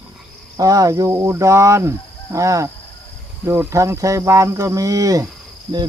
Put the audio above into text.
อยู่อุดร อยู่ทางชัยบาลก็มี นี่